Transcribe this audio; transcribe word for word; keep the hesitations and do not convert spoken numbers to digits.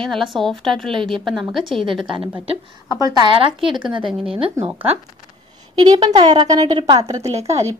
നല്ല സോഫ്റ്റ് ആയിട്ടുള്ള ഇടിയപ്പം നമുക്ക് ചെയ്തെടുക്കാനും പറ്റും. അപ്പോൾ തയ്യാറാക്കിയെടുക്കുന്നത് എങ്ങനെയെന്ന് നോക്കാം. ഇടിയപ്പം തയ്യാറാക്കാനായിട്ടൊരു പാത്രത്തിലേക്ക് അരി